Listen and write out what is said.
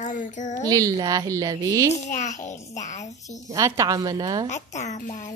لله الذي أطعمنا.